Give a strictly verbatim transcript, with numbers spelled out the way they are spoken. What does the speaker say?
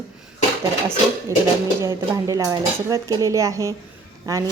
तर असो, इकडं मी जे आहे ते भांडे लावायला सुरुवात केलेली आहे आणि.